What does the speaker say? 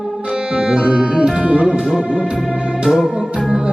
별도.